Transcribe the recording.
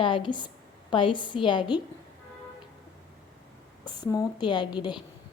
ಆಗಿ ಸ್ಪೈಸಿಯಾಗಿ ಸ್ಮೂತಿಯಾಗಿದೆ.